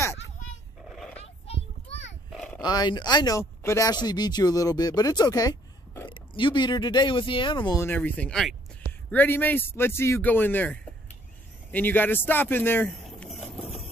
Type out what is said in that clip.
I know, but Ashley beat you a little bit, but it's okay. You beat her today with the animal and everything. All right, ready, Mace? Let's see you go in there. And you got to stop in there.